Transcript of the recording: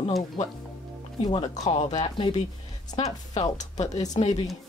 Know what you want to call that. Maybe it's not felt, but it's maybe